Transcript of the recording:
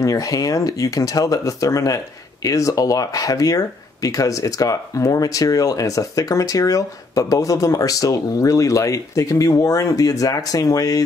In your hand, you can tell that the ThermoNet is a lot heavier because it's got more material and it's a thicker material, but both of them are still really light. They can be worn the exact same way.